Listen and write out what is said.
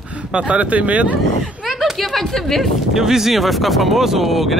Natália tem medo. Medo do que? Vai ser besta. E o vizinho vai ficar famoso, o Guilherme?